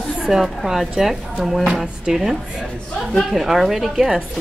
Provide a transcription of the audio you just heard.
Cell project from one of my students. We can already guess